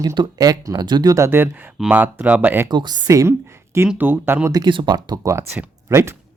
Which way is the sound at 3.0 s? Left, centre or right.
Right.